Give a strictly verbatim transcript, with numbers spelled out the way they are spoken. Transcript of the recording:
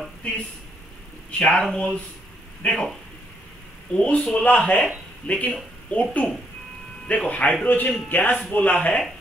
बत्तीस, चार मोल्स। देखो ओ सोलह है लेकिन ओ टू, देखो हाइड्रोजन गैस बोला है।